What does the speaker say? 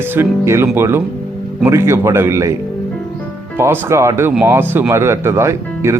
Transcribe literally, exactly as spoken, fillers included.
இயேசுவின் எலும்புகளும் முறிக்கப்படவில்லை. பாஸ்கா ஆடு மாசு மறு அற்றதாய்.